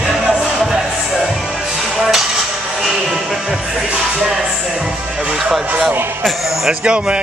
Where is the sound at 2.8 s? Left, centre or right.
Centre.